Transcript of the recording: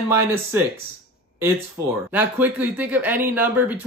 Minus 6. It's 4. Now quickly think of any number between